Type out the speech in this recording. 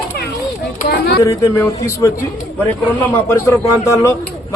జరిగితే మేము తీసుకొచ్చి మరి ఇక్కడున్న మా పరిసర ప్రాంతాల్లో.